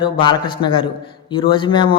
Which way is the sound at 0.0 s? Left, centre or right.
Centre.